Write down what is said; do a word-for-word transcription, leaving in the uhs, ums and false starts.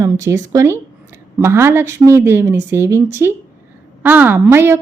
చేసుకొని మహాలక్ష్మీదేవిని సేవించి ఆ అమ్మ యొక్క.